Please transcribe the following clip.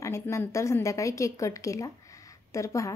आणि नंतर संध्याकाळी केक कट केला. तर पहा.